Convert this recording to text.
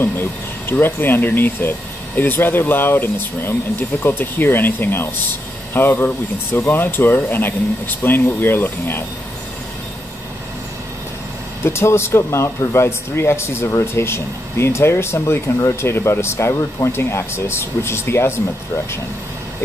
Loop directly underneath it. It is rather loud in this room and difficult to hear anything else. However, we can still go on a tour and I can explain what we are looking at. The telescope mount provides three axes of rotation. The entire assembly can rotate about a skyward pointing axis, which is the azimuth direction. It